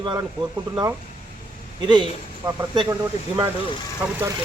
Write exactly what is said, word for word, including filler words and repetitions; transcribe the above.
ఇవ్వాలని కోరుకుంటున్నాం. ఇది మా ప్రత్యేకమైనటువంటి డిమాండ్ ప్రభుత్వానికి.